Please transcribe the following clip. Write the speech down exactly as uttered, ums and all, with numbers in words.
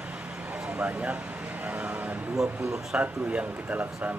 Sebanyak eh, dua puluh satu yang kita laksanakan.